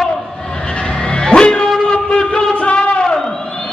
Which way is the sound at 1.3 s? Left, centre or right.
Left.